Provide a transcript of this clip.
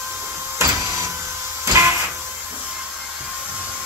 (no speech)